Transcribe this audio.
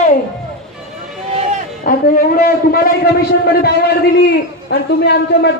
आता एवढं तुम्हालाही कमिशन मध्ये भाववाढ दिली आणि तुम्ही आमच्या.